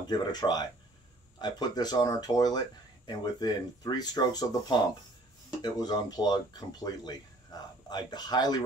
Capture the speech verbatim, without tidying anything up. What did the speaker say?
Give it a try. I put this on our toilet, and within three strokes of the pump, it was unplugged completely. Uh, I highly